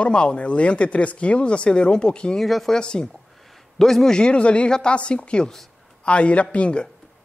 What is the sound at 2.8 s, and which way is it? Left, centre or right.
Speech, centre.